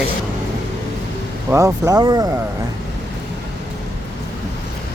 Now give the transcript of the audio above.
Wow, flower.